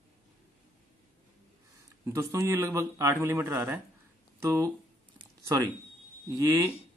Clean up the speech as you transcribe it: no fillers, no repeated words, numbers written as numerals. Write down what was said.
दोस्तों ये लगभग 8 मिलीमीटर आ रहा है, तो सॉरी ये